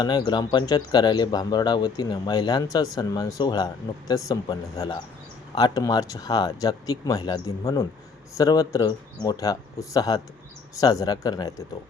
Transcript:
ग्रामपंचायत कार्यालय भांबर्डा वतीने महिलांचा सन्मान सोहळा नुकताच संपन्न झाला. 8 मार्च हा जागतिक महिला दिन म्हणून सर्वत्र मोठ्या उत्साहात साजरा करण्यात येतो.